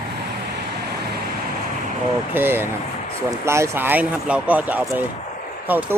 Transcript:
โอเคนะครับ ส่วนปลายสายนะครับ เราก็จะเอาไป เข้าตู้